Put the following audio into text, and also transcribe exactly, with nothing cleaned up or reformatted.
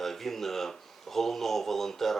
Він е, головного волонтера.